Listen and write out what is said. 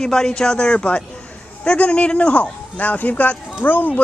About each other, but they're going to need a new home. Now, if you've got room.